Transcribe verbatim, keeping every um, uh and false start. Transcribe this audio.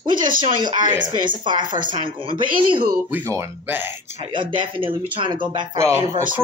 We're just showing you our Yeah. experience for our first time going. But anywho, We going back. I, definitely, we're trying to go back for Well, our anniversary.